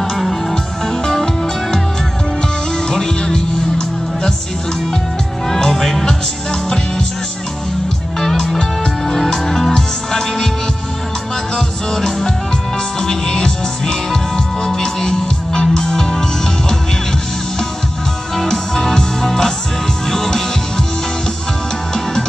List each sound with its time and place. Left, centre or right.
0.2 s music: centre
1.0 s music: centre
2.9 s music: centre
5.5 s music: centre
8.2 s music: centre
11.5 s music: centre
18.3 s music: centre